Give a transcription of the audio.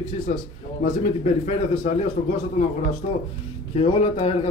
Σας μαζί με την Περιφέρεια Θεσσαλίας, τον Κώστα τον Αγοραστό και όλα τα έργα.